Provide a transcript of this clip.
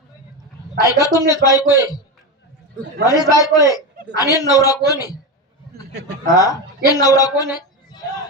ऐका, तुमनीच बायको आहे? मनीच बायको आहे. आणि हे नवरा कोण आहे? हा. हे नवरा कोण आहे?